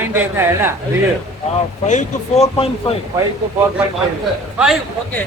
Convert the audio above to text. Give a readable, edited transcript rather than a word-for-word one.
என்ன review? 5க்கு 4.5. 5க்கு 4.5. 5, okay.